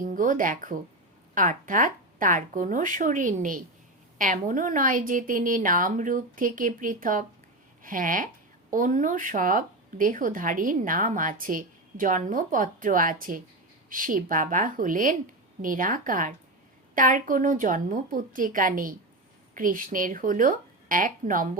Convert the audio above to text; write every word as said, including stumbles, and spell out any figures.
লিঙ্গ দেখো, অর্থাৎ তার কোনো শরীর নেই। এমনও নয় যে তিনি নাম রূপ থেকে পৃথক। হ্যাঁ, অন্য সব দেহধারীর নাম আছে, জন্মপত্র আছে। শিব বাবা হলেন নিরাকার, তার কোনো জন্মপত্রিকা নেই। কৃষ্ণের হলো এক নম্বর।